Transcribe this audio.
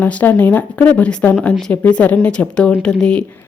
నష్టాన్నైనా ఇక్కడే భరిస్తాను అని చెప్పి శరణ్య చెప్తూ ఉంటుంది.